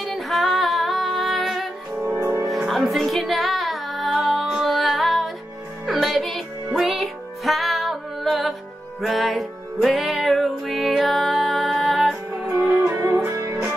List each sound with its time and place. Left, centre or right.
0.0 s music: centre
12.5 s music: right